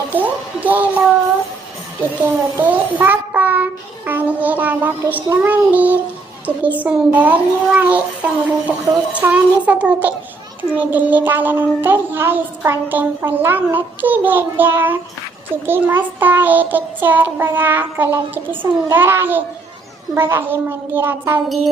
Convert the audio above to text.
गेलो. तिथे होते बाप्पा आणि हे राधाकृष्ण मंदिर. किती सुंदर व्ह्यू आहे. समुद्र तर खूप छान दिसत होते. तुम्ही दिल्लीत आल्यानंतर ह्या इस्कॉन टेम्पलला नक्की भेट द्या. किती मस्त आहे टेक्चर बघा, कलर किती सुंदर आहे बघा. हे मंदिराचा व्ह्यू.